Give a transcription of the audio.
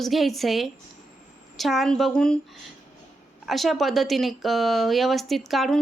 घ्यायचं आहे. छान बघून अशा पद्धतीने व्यवस्थित काढून.